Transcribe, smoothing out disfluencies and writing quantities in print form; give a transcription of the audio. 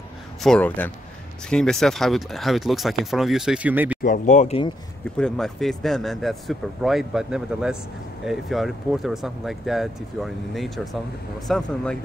Four of them. So can you yourself how it looks like in front of you. So if you maybe you are vlogging, you put it on my face, then man, that's super bright. But nevertheless, if you are a reporter or something like that, if you are in nature or something like